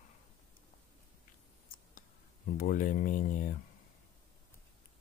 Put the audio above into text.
Более-менее.